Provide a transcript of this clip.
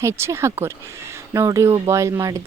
ಹೆಚ್ಚಿ ಹಾಕೋರಿ. ನೋಡಿರಿ, ಇವು ಬಾಯ್ಲ್ ಮಾಡಿದ.